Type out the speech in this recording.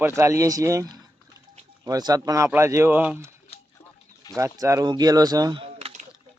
પર ચાલીએ છીએ. વરસાદ પણ આપણા જેવો, ઘાસચારો ઉગેલો છે.